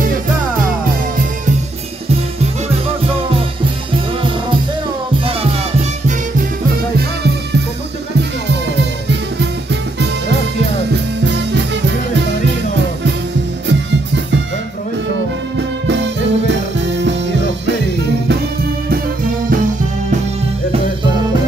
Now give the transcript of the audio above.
Ahí está. Un hermoso rotero para los ahijados con mucho cariño. Gracias, señores padrinos. Buen provecho, Elber y Rosemary. Esto es para